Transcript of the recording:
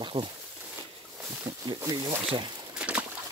Bác luôn. Đi các bạn xem.